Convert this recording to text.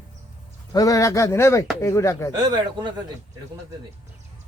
ওই ভাই, রাখা দিন, এই ভাই, এইগুলো রাখা দিন। এই ভাই, এটা কোনাতে দিন, এটা কোনাতে দিন।